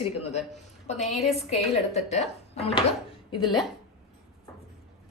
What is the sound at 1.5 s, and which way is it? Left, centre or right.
A woman's voice, centre.